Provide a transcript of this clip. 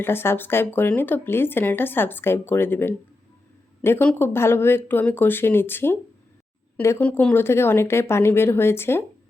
Subscribe করেনি তো please চ্যানেলটা সাবস্ক্রাইব করে দেবেন। দেখুন খুব ভালোভাবে একটু আমি কষিয়ে নিচ্ছি। দেখুন কুমড়ো থেকে অনেকটাই পানি বের হয়েছে।